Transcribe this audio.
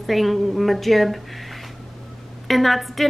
thing, majib. And that's dinner.